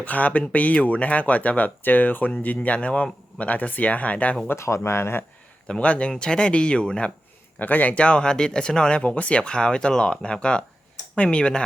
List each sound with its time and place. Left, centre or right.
0.0 s speech: left
4.4 s speech: left
5.6 s speech: centre